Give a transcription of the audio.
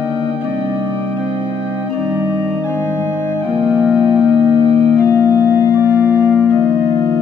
(no speech)